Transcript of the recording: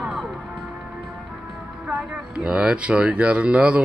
All right, y'all, you got another